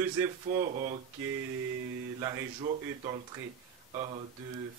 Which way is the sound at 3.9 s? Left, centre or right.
Centre.